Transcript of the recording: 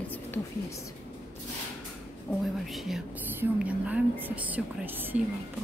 Цветов есть. Ой, вообще, все мне нравится, все красиво.